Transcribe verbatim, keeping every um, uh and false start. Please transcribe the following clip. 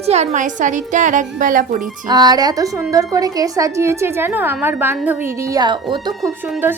আর মায়ের শাড়িটা আর এক বেলা পরেছি। আর এত সুন্দর করে কে সাজিয়েছে জানো? আমার বান্ধবী রিয়া, ও তো খুব সুন্দর।